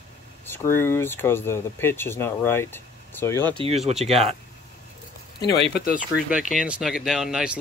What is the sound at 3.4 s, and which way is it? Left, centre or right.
Speech, centre.